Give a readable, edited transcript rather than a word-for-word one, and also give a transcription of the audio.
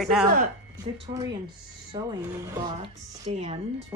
This is a Victorian sewing box stand.